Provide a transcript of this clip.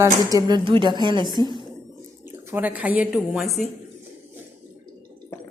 Allergy tablet দুইটা খাইয়ে লাইছি, পরে খাইয়ে একটু ঘুমাইছি।